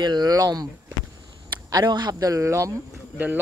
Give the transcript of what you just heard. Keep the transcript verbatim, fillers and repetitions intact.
The lump. I don't have the lump, the